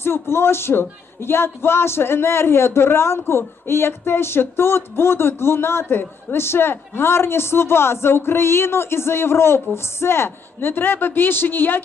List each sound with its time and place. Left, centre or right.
0.0 s a man's voice: left